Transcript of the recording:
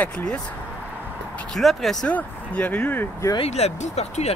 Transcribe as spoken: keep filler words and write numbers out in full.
La glisse. Puis que là, après ça, il y aurait eu, il y aurait eu de la boue partout, il y aurait